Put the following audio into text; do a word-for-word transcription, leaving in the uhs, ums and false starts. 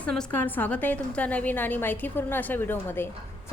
नमस्कार, स्वागत आहे तुमचा नवीन आणि माहितीपूर्ण अशा व्हिडिओमध्ये.